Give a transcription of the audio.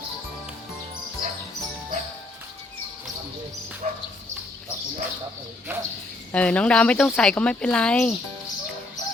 เออ น้องดาวไม่ต้องใส่ก็ไม่เป็นไร